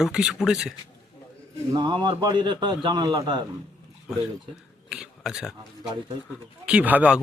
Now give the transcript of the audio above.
আরও কিছু পুড়েছে? না, আমার বাড়ির একটা জানালাটা পুড়ে গেছে। আচ্ছা। আর গাড়িটাই পুরো। কিভাবে আগুন?